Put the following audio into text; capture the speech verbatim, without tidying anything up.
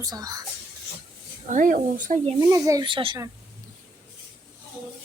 Uzak. Ay olsa yemin ederim şaşarım.